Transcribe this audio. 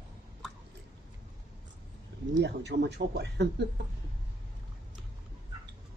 你也好吃嘛，吃过来。